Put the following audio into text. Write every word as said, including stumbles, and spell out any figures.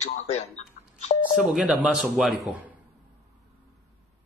Ssebo, genda mu maaso, gwaliko.